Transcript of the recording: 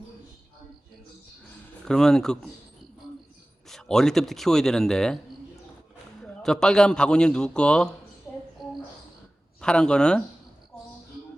그러면 그 어릴 때부터 키워야 되는데. 저 빨간 바구니는 누구 거? 파란 거는?